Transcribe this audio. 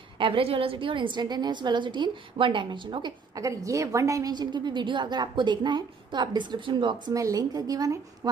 Average velocity और instantaneous velocity in one dimension. Okay, अगर ये वन डायमेंशन की भी वीडियो अगर आपको देखना है तो आप डिस्क्रिप्शन बॉक्स में लिंक गिवन है,